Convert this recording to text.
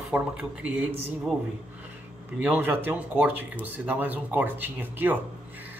Forma que eu criei e desenvolvi. O pinhão já tem um corte que você dá mais um cortinho aqui, ó.